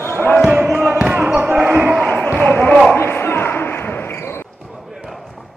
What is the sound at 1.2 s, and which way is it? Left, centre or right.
Basketball bounce, right.